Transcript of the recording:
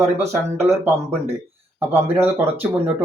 പറയുമ്പോൾ സെൻട്രൽ ഒരു പമ്പുണ്ട്. ആ പമ്പിനോട് കുറച്ച് മുന്നോട്ട്.